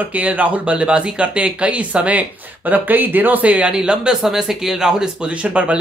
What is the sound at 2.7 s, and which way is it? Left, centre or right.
Speech, right.